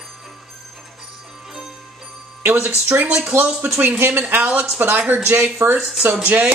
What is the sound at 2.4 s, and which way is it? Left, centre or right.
Speech, right.